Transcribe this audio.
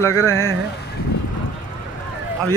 लग रहे हैं। अब।